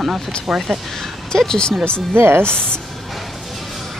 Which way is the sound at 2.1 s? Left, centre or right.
Right.